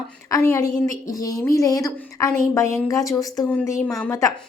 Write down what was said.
అని అడిగింది. ఏమీ లేదు అని భయంగా చూస్తూ ఉంది మమత.